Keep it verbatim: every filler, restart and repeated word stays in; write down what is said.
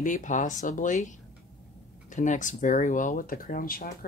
Possibly connects very well with the crown chakra.